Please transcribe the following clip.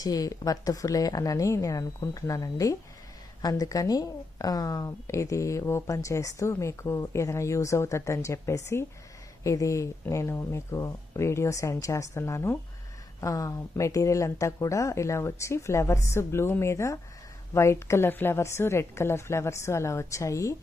వర్త్ఫులే అనని నేను అనుకుంటున్నానండి. అందుకని ఇది ఓపెన్ చేస్తూ మీకు ఏదైనా యూజ్ అవుతుందని చెప్పేసి ఇది నేను మీకు వీడియో సెండ్ చేస్తున్నాను. మెటీరియల్ అంతా కూడా ఇలా వచ్చి ఫ్లవర్స్ బ్లూ మీద white colour flowers, red colour flowers అలా వచ్చాయి.